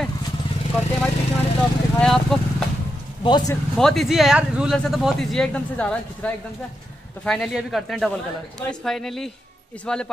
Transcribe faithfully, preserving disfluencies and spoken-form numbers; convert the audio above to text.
करते हैं भाई, पीछे मैंने ब्लॉग में दिखाया आपको, बहुत बहुत ईजी है यार, रूलर से तो बहुत ईजी है, एकदम से जा रहा है, खिंच रहा है एकदम से। तो फाइनली अभी करते हैं डबल कलर। गाइस फाइनली इस वाले।